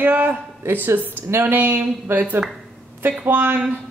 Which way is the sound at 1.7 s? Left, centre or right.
Right.